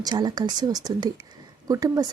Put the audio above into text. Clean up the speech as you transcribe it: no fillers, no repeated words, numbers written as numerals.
చాలా కలిసి వస్తుంది. కుటుంబ